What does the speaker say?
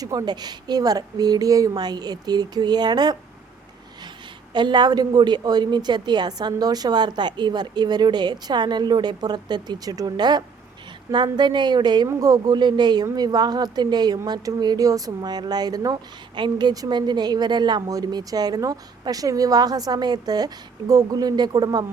കൊണ്ട് ഇവർ വീഡിയോയുമായി എത്തിയിരിക്കുകയാണ്. എല്ലാവരും കൂടി ഒരുമിച്ചെത്തിയ സന്തോഷ വാർത്ത ഇവർ ഇവരുടെ ചാനലിലൂടെ പുറത്തെത്തിച്ചിട്ടുണ്ട്. നന്ദനയുടെയും ഗോകുലിന്റെയും വിവാഹത്തിന്റെയും മറ്റും വീഡിയോസും വൈറലായിരുന്നു. എൻഗേജ്മെൻറ്റിന് ഇവരെല്ലാം ഒരുമിച്ചായിരുന്നു. പക്ഷേ വിവാഹ സമയത്ത് ഗോകുലിന്റെ കുടുംബം.